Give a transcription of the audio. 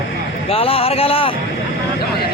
गाला हार गाला.